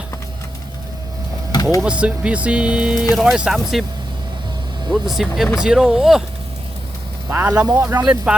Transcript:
โอมาซื้อ PC 130 รุ่น 10 M0 โอ้ ปลาละเมาะน้องเล่นปลา